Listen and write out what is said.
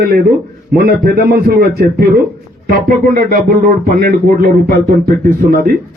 లేదు. మొన్న పెద్ద మనుషులు కూడా చెప్పారు, తప్పకుండా డబుల్ రోడ్ 12 కోట్ల రూపాయలతో పెట్టిస్తున్నది.